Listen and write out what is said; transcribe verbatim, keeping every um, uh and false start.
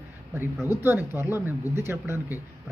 మరి ప్రభుత్వానికి త్వరలో మేము బుద్ధి చెప్పడానికి.